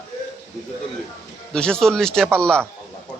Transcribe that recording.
240 টাকা পাল্লা।